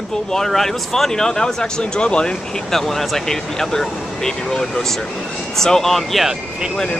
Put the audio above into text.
Simple water ride. It was fun, you know, that was actually enjoyable. I didn't hate that one as I hated the other baby roller coaster. So, yeah, Caitlin and